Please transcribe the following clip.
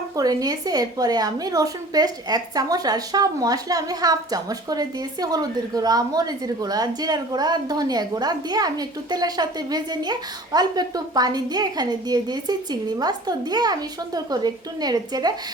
করে নিয়েছি। এরপরে আমি রসুন পেস্ট 1 চামচ আর সব মশলা আমি হাফ চামচ করে দিয়েছি। হলুদের গুঁড়া, মরিচের গুঁড়া, জিরার গুঁড়া, ধনিয়া গুঁড়া দিয়ে আমি একটু তেলের সাথে ভেজে নিয়ে অল্প একটু পানি দিয়ে এখানে দিয়ে দিয়েছি চিংড়ি মাছ। তো দিয়ে আমি সুন্দর করে একটু নেড়ে চেড়ে।